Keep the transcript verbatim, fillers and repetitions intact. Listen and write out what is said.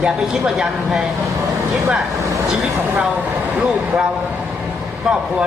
อย่าไปคิดว่ายามันแพงคิดว่าชีวิตของเราลูกเรา ครอบครัว